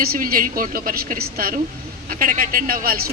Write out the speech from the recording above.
Civil judge కోర్టులో పరిష్కరిస్తారు. అక్కడికి అటెండ్ అవ్వాల్సి.